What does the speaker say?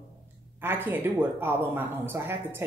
I can't do it all on my own. So I have to take